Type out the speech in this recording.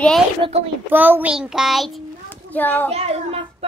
Today we're going bowling, guys. So Yeah, this is my